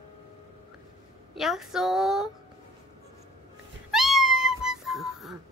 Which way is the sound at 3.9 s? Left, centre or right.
Centre.